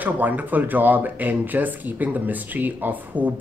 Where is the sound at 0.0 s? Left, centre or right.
Right.